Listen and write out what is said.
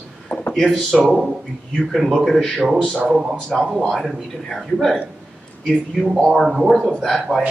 If so, you can look at a show several months down the line and we can have you ready. If you are north of that by